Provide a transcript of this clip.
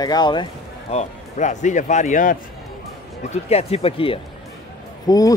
Legal, né? Ó, Brasília, variante, de tudo que é tipo aqui, ó.